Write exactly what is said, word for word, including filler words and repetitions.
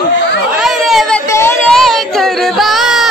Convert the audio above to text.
अरे मैं तेरे कुर्बान।